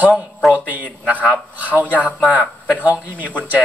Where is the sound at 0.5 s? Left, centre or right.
Right.